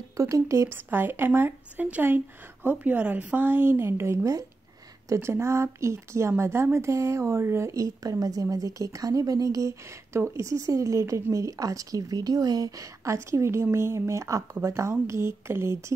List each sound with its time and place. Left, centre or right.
0.2 s speech: right
0.8 s a woman's voice: right